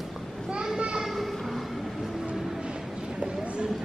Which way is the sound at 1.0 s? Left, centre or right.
Centre.